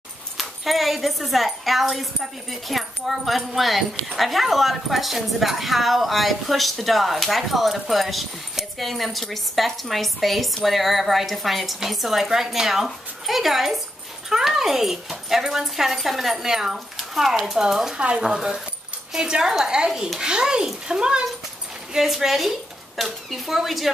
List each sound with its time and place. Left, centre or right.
0.4 s speech: centre
17.9 s a child's voice: right
21.9 s speech: centre